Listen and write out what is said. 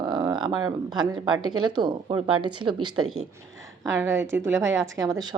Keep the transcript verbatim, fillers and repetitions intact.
আমার ভাগ্নের বার্থডে গেলে তো, ওর বার্থডে ছিল বিশ তারিখে। আর যে দুলাভাই আজকে আমাদের।